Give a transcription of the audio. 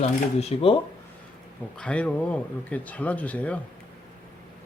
남겨두시고 가위로 이렇게 잘라주세요.